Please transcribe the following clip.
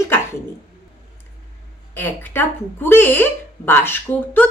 কাহিনী। একটা পুকুরে বাস করত।